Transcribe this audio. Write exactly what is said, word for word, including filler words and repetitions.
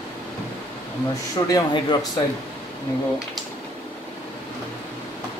আমরা sodium hydroxide নিব।